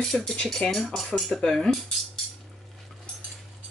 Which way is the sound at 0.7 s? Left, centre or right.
Centre.